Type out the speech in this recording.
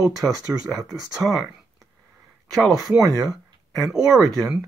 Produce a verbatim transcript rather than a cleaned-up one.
Protesters at this time. California and Oregon.